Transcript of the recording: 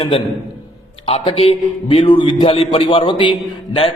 અભિનંદન. આ તકે બેલુર વિદ્યાલય પરિવાર વતી.